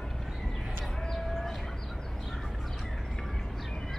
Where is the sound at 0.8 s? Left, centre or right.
Centre.